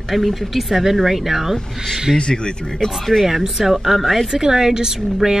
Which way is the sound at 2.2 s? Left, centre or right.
Left.